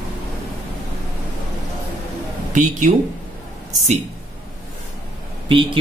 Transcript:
PQC.